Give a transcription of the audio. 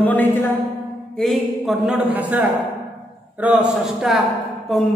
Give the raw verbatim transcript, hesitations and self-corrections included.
ନେଇଥିଲା। ଏହି କନ୍ନଡ଼ ଭାଷାର ସ୍ରଷ୍ଟା।